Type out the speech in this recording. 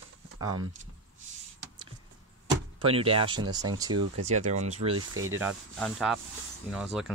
Put a new dash in this thing too, because the other one was really faded on top. You know, I was looking